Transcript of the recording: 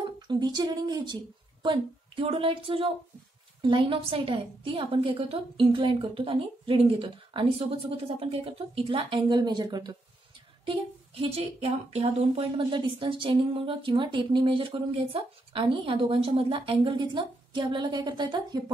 बीची रिडिंग घ्यायची, पण थिओडोलाइटचा जो line of site आहे ती आपण काय करतो? इन्क्लाइन करतो आणि रिडिंग घेतो आणि सोबत सोबतच आपण काय करतो? इथला अँगल मेजर करतो. ठीक आहे. हे जे ह्या दोन पॉईंटमधला डिस्टन्स चेनिंग किंवा टेपनी मेजर करून घ्यायचा आणि ह्या दोघांच्या मधला अँगल घेतला की आपल्याला काय करता येतात हे.